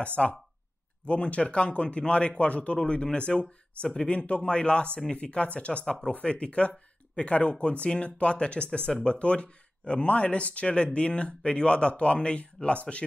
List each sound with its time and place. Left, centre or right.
0.0 s speech: left